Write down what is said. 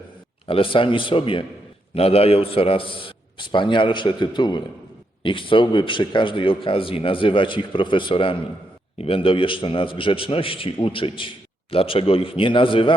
Ale sami sobie nadają coraz wspanialsze tytuły i chcą, by przy każdej okazji nazywać ich profesorami. I będą jeszcze nas grzeczności uczyć, dlaczego ich nie nazywamy.